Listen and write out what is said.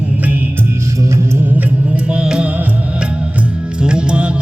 তুমি কিশোর কুমার, তোমাকে।